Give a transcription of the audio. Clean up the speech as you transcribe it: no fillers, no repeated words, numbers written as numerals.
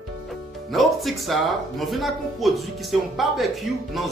Nan optik sa a, nou vin ak yon pwodui ki se yon babekyou nan.